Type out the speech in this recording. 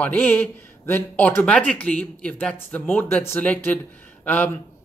1A, then automatically, if that's the mode that's selected,